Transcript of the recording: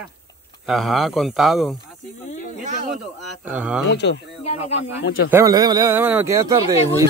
Ajá, contado. Un segundo. Ajá. Mucho. Ya le gané. Mucho. Démosle, démosle, démosle, que ya es tarde.